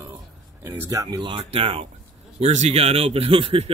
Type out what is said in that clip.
And he's got me locked out. Where's he got open over here?